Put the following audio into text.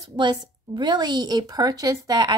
Was really a purchase that I